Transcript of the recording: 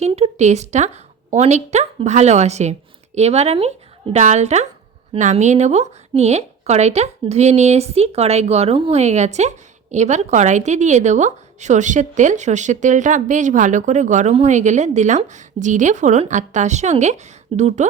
কিন্তু টেস্টটা অনেকটা ভালো আসে। এবার আমি ডালটা নামিয়ে নেব। নিয়ে কড়াইটা ধুয়ে নিয়ে এসেছি, কড়াই গরম হয়ে গেছে। এবার কড়াইতে দিয়ে দেবো সর্ষের তেল। সর্ষের তেলটা বেশ ভালো করে গরম হয়ে গেলে দিলাম জিরে ফোড়ন, আর তার সঙ্গে দুটো